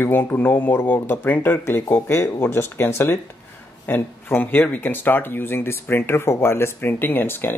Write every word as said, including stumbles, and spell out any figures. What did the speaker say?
We want to know more about the printer, click OK or just cancel it. And from here we can start using this printer for wireless printing and scanning.